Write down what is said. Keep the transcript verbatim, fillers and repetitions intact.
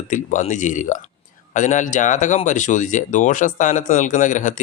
വന്നു ചേരുക. അതിനാൽ ജാതകം പരിശോധിച്ച് ദോഷസ്ഥാനത്ത് നിൽക്കുന്ന ഗ്രഹത്തിൽ.